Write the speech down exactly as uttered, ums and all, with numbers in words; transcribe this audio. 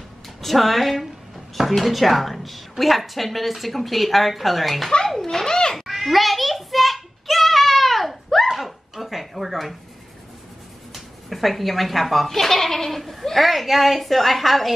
Time to do the challenge. We have ten minutes to complete our coloring. ten minutes? Ready, set, go! Woo! Oh, okay, we're going. If I can get my cap off. All right, guys, so I have a